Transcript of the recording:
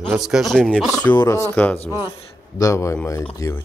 Расскажи мне все, рассказывай. Давай, моя девочка.